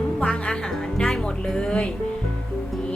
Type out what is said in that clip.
วางอาหารได้หมดเลย